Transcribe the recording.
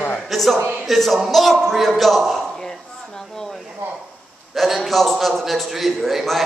It's a mockery of God. Yes, my Lord. That didn't cost nothing extra either. Amen.